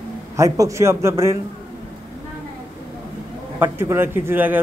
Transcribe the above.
Hypoxia of the brain, particular কিছু জায়গায়।